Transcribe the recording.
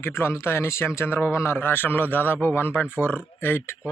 కిట్లు అందుతాయని సీఎం చంద్రబాబు అన్నారు. రాష్ట్రంలో దాదాపు 1.48.